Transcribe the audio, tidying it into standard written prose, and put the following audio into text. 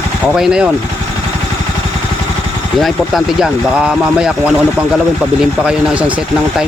Okay na yon. Yan ang importante dyan. Baka mamaya kung ano-ano pang galawin, pabilin pa kayo ng isang set ng time.